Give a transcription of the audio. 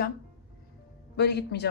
Böyle gitmeyeceğim.